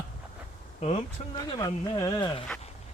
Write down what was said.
엄청나게 많네.